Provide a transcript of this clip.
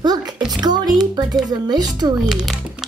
Look, it's Goldie, but there's a mystery.